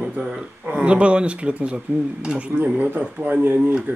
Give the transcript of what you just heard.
Это было несколько лет назад. Может. Не, ну это в плане они как.